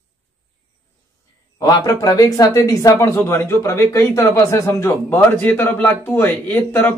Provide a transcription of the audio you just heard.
હવે આપણે પ્રવેગ સાથે દિશા પણ શોધવાની. જો પ્રવેગ કઈ તરફ હશે સમજો, બળ જે તરફ લાગતું હોય એ જ તરફ.